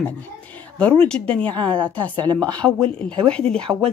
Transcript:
ضروري جدا يا تاسع لما أحول الوحدة اللي حولت.